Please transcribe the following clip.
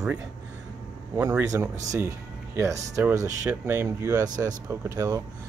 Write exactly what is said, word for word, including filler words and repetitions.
Re- One reason, see, yes, there was a ship named U S S Pocatello.